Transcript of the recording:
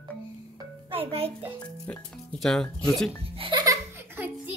バイバイって。いっちゃん、どっち？こっち。